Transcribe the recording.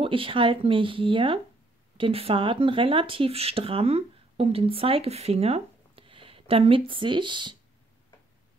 Ich halte mir hier den Faden relativ stramm um den Zeigefinger, damit sich